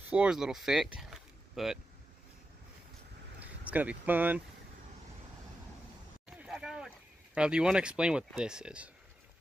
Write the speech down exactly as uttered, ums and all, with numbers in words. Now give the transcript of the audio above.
Floor's a little thick, but it's gonna be fun. Rob, do you want to explain what this is?